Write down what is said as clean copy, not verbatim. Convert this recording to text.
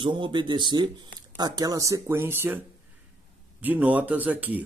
Vão obedecer aquela sequência de notas aqui.